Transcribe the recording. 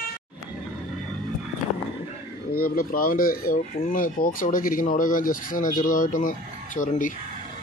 ഇതേപോലെ പ്രാവിന്റെ പുണ്ണ് പോക്സ് എവിടെയൊക്കെ ഇരിക്കുന്നു അവിടെയൊക്കെ ജസ്റ്റ് തന്നെ ചെറുതായിട്ടൊന്ന് ചുരണ്ടി.